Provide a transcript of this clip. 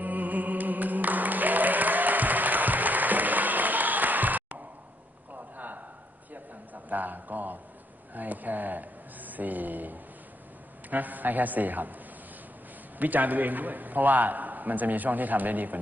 ก็ถ้าเทียบทั้งสัปดาห์ก็ให้แค่ C ฮะ ให้แค่ C ครับ วิจารณ์ตัวเองด้วย เพราะว่ามันจะมีช่วงที่ทำได้ดีกว่า